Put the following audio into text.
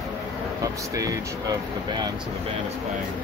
Upstage of the band, so the band is playing.